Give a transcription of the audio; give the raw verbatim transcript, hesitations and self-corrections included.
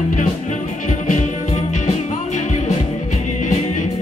No, no, no, no, no. I'll tell you what you did.